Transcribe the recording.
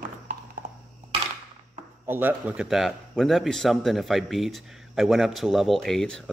Look at that. Wouldn't that be something if I went up to level 8 of